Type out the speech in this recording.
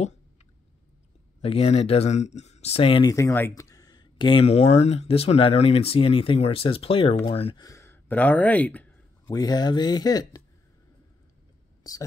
Again, it doesn't say anything like game worn. This one, I don't even see anything where it says player worn. But all right, we have a hit. I